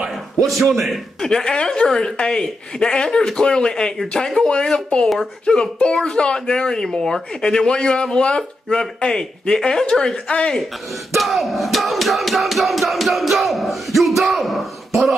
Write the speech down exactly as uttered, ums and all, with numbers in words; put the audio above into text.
What's your name? The answer is eight. The answer is clearly eight. You take away the four, so the four's not there anymore, and then what you have left, you have eight. The answer is eight. Dumb! Dumb, dumb, dumb, dumb, dumb, dumb, dumb! You dumb! But